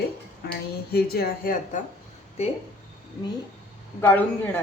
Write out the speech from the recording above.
आणि हे जे आहे आता ते मी गाळून घेणार.